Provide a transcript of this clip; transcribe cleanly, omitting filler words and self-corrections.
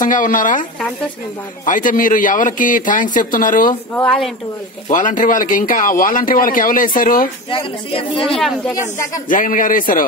ఉన్నారా? అయితే మీరు ఎవరికి thanks చెప్తున్నారు? వాలంటీర్ వాళ్ళకి. ఇంకా వాలంటీర్ వాళ్ళకి ఎవరు వేశారు? జగన్ గారు వేశారు.